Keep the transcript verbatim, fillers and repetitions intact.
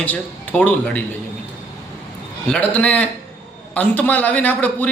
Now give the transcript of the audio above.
છે, થોડું લડી લઈએ મિત્રો. લડતને અંતમાં લાવીને આપણે પૂરી.